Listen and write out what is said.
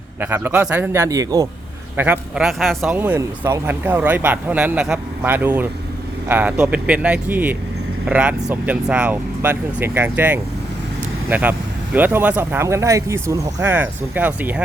นะครับแล้วก็สายสัญญาณอีกโอ้นะครับราคา 22,900 บาทเท่านั้นนะครับ มาดู ตัวเป็นๆได้ที่ ร้านสมจันทร์ซาวด์บ้านเครื่องเสียงกลางแจ้ง นะครับหรือว่าโทรมาสอบถามกันได้ที่ 065 0945